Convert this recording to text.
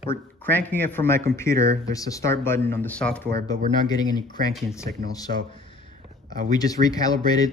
We're cranking it from my computer. There's a start button on the software, but we're not getting any cranking signal. So we just recalibrated.